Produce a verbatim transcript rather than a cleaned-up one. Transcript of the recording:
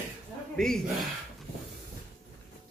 B.